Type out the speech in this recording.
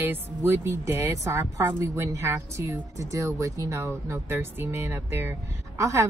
Would be dead, so I probably wouldn't have to deal with, you know, no thirsty men up there. I'll have